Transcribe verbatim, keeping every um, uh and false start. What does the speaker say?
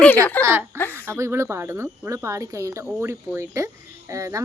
അപ്പോൾ ഇവള് പാടുന്നു. ഇവള് പാടിക്കഴിഞ്ഞിട്ട് ഓടിപ്പോയിട്ട്.